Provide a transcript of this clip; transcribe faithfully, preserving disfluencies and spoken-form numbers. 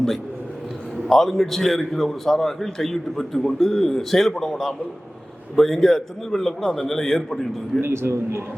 உண்மை. ஆளுங்கட்சியில் இருக்கிற ஒரு சாரார்கள் கையூட்டு பெற்றுக்கொண்டு செயல்பட விடாமல் இப்போ எங்கள் திருநெல்வேலியில் கூட அந்த நிலை ஏற்பட்டுக்கிட்டு இருக்கு. இன்னைக்கு சிவகங்கையில்.